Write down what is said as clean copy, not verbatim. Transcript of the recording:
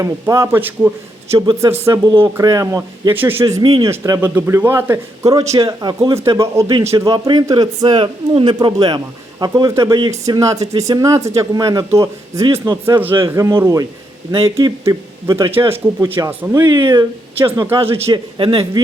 Папочку, щоб це все було окремо. Якщо щось змінюєш, треба дублювати. Коротше, коли в тебе один чи два принтери, це, ну, не проблема. А коли в тебе їх 17-18, як у мене, то, звісно, це вже геморой, на який ти витрачаєш купу часу. Ну і, чесно кажучи, NFV.